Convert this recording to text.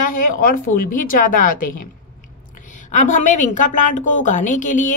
है और फूल भी ज़्यादा आते हैं। अब हमें विंका प्लांट को उगाने के लिए